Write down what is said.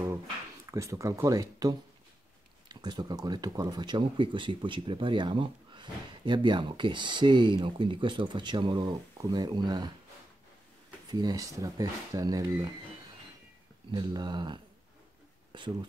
Questo calcoletto qua lo facciamo qui, così poi ci prepariamo, e abbiamo che seno, quindi questo facciamolo come una finestra aperta nella soluzione.